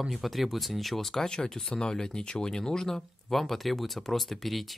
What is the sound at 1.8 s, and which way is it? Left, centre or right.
Speech, left.